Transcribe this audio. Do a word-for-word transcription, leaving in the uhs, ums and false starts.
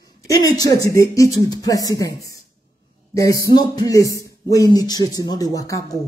Illiterate, they eat with presidents. There is no place where illiterate you know they waka go.